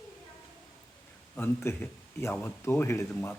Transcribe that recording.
ಅಂತ ಯಾವತ್ತೋ ಹೇಳಿದ ಮಾತು.